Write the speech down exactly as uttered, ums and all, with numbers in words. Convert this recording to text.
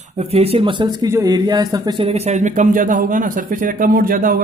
Facial muscles की जो area है सरफेस एरिया के साइज में कम ज्यादा होगा ना, सरफेस एरिया कम और ज्यादा होगा।